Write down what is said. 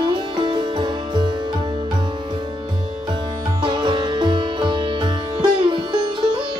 (no speech)